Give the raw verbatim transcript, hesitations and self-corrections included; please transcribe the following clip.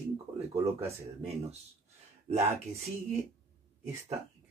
cinco le colocas el menos. La que sigue, esta.